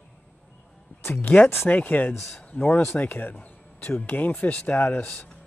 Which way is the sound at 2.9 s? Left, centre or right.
Left.